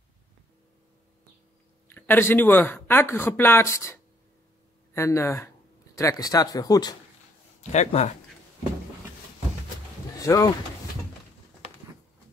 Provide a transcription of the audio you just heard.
Er is een nieuwe accu geplaatst. En de trekker staat weer goed. Kijk maar. Zo.